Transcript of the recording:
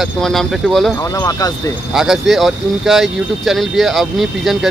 তোমার নামটা একটু বলো। আমার নাম আকাশ দে। आकाश दे। और इनका एक यूट्यूब चैनल भी है, अवनी पिजन।